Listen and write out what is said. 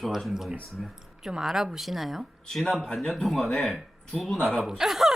좋아하시는 분 있으면 좀 알아보시나요? 지난 반년 동안에 두 분 알아보셨어요.